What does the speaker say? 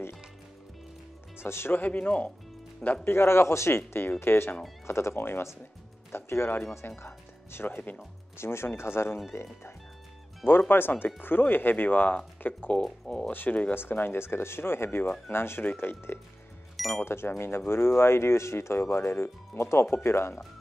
そう、白蛇の脱皮柄が欲しいっていう経営者の方とかもいますね。脱皮柄ありませんか、白蛇の事務所に飾るんでみたいな。ボールパイソンって黒い蛇は結構種類が少ないんですけど、白い蛇は何種類かいて、この子たちはみんなブルーアイリューシーと呼ばれる最もポピュラーな。